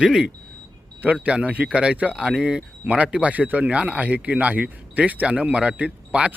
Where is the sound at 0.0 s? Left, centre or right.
Centre.